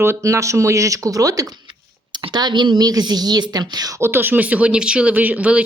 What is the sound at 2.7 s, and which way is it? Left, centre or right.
A woman's voice, right.